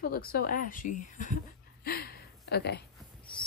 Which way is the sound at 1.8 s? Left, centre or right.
Left.